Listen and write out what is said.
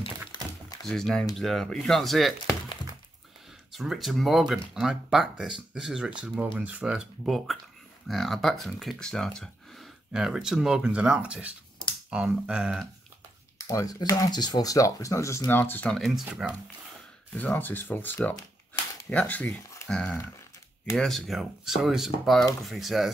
Because his name's there, but you can't see it. It's from Richard Morgan, and I backed this. This is Richard Morgan's first book. I backed it on Kickstarter. Richard Morgan's an artist on, well, he's an artist full stop. It's not just an artist on Instagram. He's an artist full stop. He actually, years ago, so his biography says,